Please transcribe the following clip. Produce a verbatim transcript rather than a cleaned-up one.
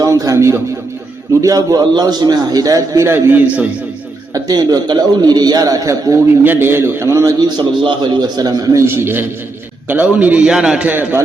တောင်းခံပြီးတော့ လူတယောက်ကို အလ္လာဟ်ရှင်မြတ်ဟီဒါယတ်ပေးလိုက်ပြီဆိုရင် အသင့်အတွက် ကလအုပ်နီတွေရတာထက်ပိုပြီးမြတ်တယ်လို့ တမန်တော်ကြီးဆလလောဟ်အလိုင်ဝါဆလမ်အမိန့်ရှိတယ်။ ကလအုပ်နီတွေရတာထက်ဘာ